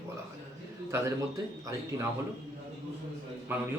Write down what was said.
বলা হয়। তাদের মধ্যে আরেকটি নাম হলো মাননীয়।